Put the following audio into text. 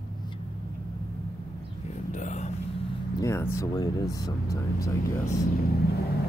And yeah, it's the way it is sometimes, I guess.